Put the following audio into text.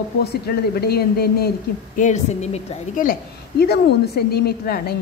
ഓപ്പോസിറ്റുള്ളത് ഇവിടെയും എന്ത് തന്നെയായിരിക്കും? 7 സെൻറ്റിമീറ്റർ ആയിരിക്കും അല്ലേ? ഇത് 3 സെൻറ്റിമീറ്റർ ആണെങ്കിൽ.